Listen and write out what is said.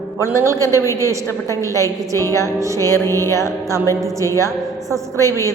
അപ്പോൾ നിങ്ങൾക്ക് എന്റെ വീഡിയോ ഇഷ്ടപ്പെട്ടെങ്കിൽ ലൈക്ക് ചെയ്യുക, ഷെയർ ചെയ്യുക, കമൻറ്റ് ചെയ്യുക, സബ്സ്ക്രൈബ് ചെയ്ത്.